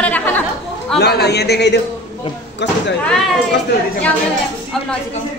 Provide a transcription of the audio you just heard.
ल ल, यहाँ देखाइदेऊ कस्तो छ, कस्तो हुँदैछ। अब नजिक।